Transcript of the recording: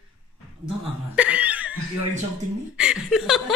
Don't, you're insulting me?